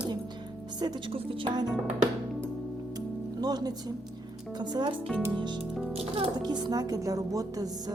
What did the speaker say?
Ситечко, звичайне, ножниці, канцелярський ніж та такі снеки для роботи з.